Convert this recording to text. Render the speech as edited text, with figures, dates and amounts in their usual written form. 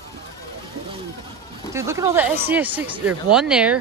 Dude, look at all the SCS6. There's one there.